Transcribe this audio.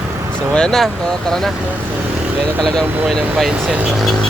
So ayan na, so, tara na. No? So, yan na talaga ang buhay ng buy and sell. No?